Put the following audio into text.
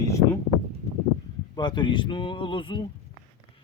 Багаторічну лозу.